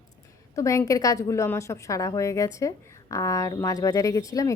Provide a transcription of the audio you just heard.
তো ব্যাংকের কাজগুলো আমার সব সারা হয়ে গেছে। আর মাছ বাজারে গেছিলাম।